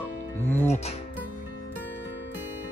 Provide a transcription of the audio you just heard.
Mu.